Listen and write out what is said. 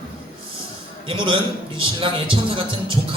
예물은 우리 신랑의 천사 같은 조카.